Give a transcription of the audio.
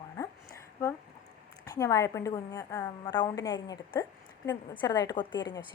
അപ്പം ഞാൻ വാഴപ്പിണ്ടി കുഞ്ഞ് റൗണ്ടിന് അരിഞ്ഞെടുത്ത് പിന്നെ ചെറുതായിട്ട് കൊത്തി അരിഞ്ഞ് വെച്ചിട്ടുണ്ട്.